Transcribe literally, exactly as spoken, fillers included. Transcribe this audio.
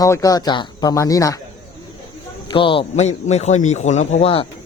ก็จะประมาณนี้นะ ก็ไม่ไม่ค่อยมีคนแล้วเพราะว่า